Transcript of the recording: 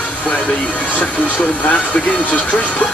Where the second storm path begins as crews put